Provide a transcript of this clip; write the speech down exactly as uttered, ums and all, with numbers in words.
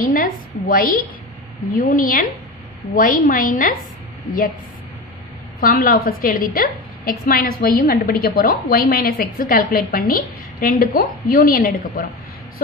Minus y union y minus x. Formula first எழுதிட்டு X minus ஒய்யும் கண்டுபிடிக்க போகிறோம். Y minus X calculate பண்ணி ரெண்டுக்கும் யூனியன் எடுக்க போகிறோம்.